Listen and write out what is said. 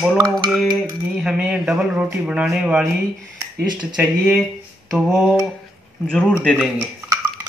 बोलोगे भी हमें डबल रोटी बनाने वाली यीस्ट चाहिए तो वो ज़रूर दे देंगे।